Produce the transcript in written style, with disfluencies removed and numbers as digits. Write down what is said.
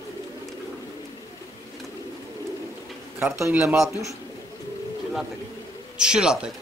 Karton ile ma lat już? 3 latek. 3 latek.